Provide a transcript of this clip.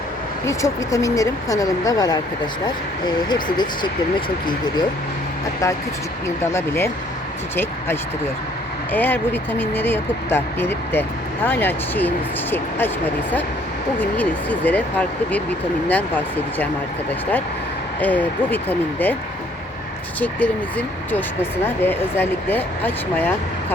Birçok vitaminlerim kanalımda var arkadaşlar. Hepsi de çiçeklerime çok iyi geliyor. Hatta küçücük bir dala bile çiçek açtırıyor. Eğer bu vitaminleri yapıp da verip de hala çiçeğiniz çiçek açmadıysa bugün yine sizlere farklı bir vitaminden bahsedeceğim arkadaşlar. Bu vitaminde çiçeklerimizin coşmasına ve özellikle açmaya